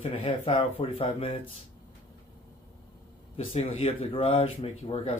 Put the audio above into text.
Within a half hour, 45 minutes, this thing will heat up the garage, make your workout.